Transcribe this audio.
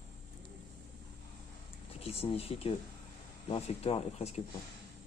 Ce qui signifie que le réfectoire est presque plein.